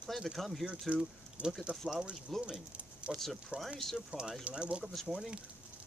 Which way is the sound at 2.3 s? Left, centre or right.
Centre.